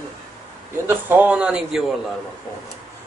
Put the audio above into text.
Endi xonaning devorlari mana xona.